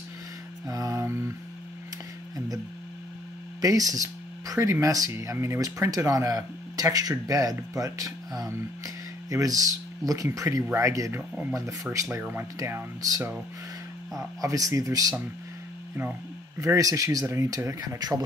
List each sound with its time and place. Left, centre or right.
0.7 s mantra: right
1.0 s music: right
2.3 s a sound: right
3.6 s speech: right
4.6 s a man's voice: right
5.6 s a man's voice: right
12.2 s speech: right
14.1 s speech: right
16.5 s a man's voice: right
17.3 s a man's voice: right
17.7 s speech: right